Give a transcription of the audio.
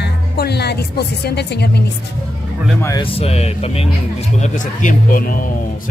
Con la disposición del señor ministro. El problema es también disponer de ese tiempo, ¿no?